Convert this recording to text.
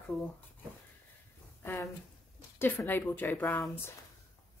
Cool. Different label Joe Brown's.